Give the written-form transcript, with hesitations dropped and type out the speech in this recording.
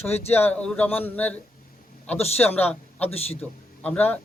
শহীদ জিয়াউর রহমানের আদর্শে আমরা আদর্শিত। আমরা।